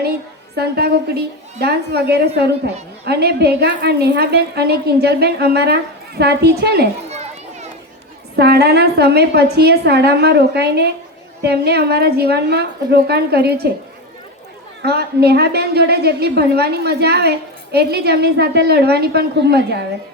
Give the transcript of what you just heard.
ગણિત, સંતાકૂકડી, ડાન્સ વગેરે શરૂ થાય અને ભેગા આ નેહાબેન અને કિંજલબેન અમારા સાથી છે ને. શાળાના સમય પછી એ શાળામાં રોકાઈને તેમને અમારા જીવનમાં રોકાણ કર્યું છે. નેહાબેન જોડે જેટલી ભણવાની મજા આવે એટલી જ એમની સાથે લડવાની પણ ખૂબ મજા આવે.